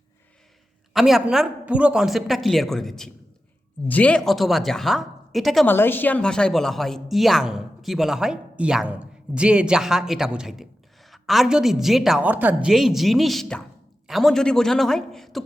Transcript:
আমি আপনার পুরো কনসেপ্টটা ক্লিয়ার করে দিচ্ছি। যে অথবা যাহা, এটাকে মালয়েশিয়ান ভাষায় বলা হয় ইয়াং। কি বলা হয়? ইয়াং। যে, যাহা, এটা বোঝাইতে। আর যদি যেটা অর্থাৎ যেই জিনিসটা, এমন যদি বোঝানো হয় তো।